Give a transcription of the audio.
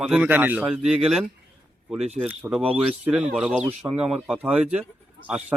ভূমিকা নিল। আশ্বাস দিয়ে গেলেন। পুলিশের ছোটবাবু এসেছিলেন, বড়বাবুর সঙ্গে আমার কথা হয়েছে, আশ্বাস।